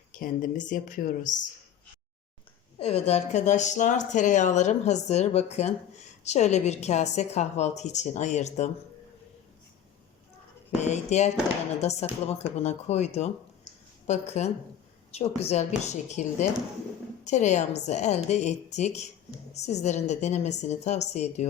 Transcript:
Kendimiz yapıyoruz. Evet arkadaşlar, tereyağlarım hazır. Bakın şöyle bir kase kahvaltı için ayırdım. Ve diğer kalanı da saklama kabına koydum. Bakın çok güzel bir şekilde tereyağımızı elde ettik. Sizlerin de denemesini tavsiye ediyorum.